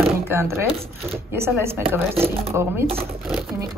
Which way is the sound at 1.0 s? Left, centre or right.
Centre.